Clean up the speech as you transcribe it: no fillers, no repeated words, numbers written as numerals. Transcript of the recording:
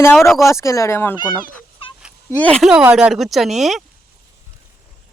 నేను ఎవరో కోసుకెళ్ళాడేమో అనుకున్నాం, ఏనో వాడు ఆడు కూర్చొని.